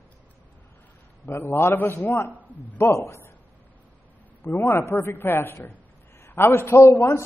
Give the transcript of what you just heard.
But a lot of us want both. We want a perfect pastor. I was told once